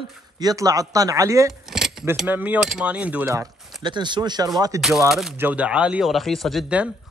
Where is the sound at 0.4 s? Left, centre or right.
Right.